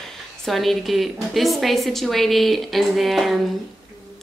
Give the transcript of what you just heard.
So I need to get this space situated, and then